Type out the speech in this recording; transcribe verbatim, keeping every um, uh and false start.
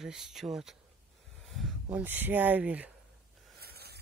Растет. Вон щавель.